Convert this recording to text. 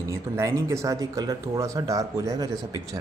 है। तो लाइनिंग के साथ ये कलर थोड़ा सा डार्क हो जाएगा जैसा पिक्चर।